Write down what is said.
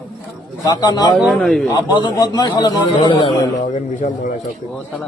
পাকা নারকল আব্বাসও বদমাইশ, শালা নওশাদও বদমাইশ। লগেন বিশাল ধরা সব।